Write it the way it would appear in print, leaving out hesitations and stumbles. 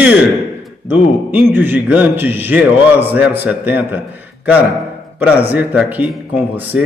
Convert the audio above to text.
Do Índio Gigante GO070. Cara, prazer estar aqui com você.